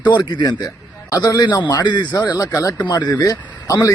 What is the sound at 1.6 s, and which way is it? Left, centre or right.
Speech, left.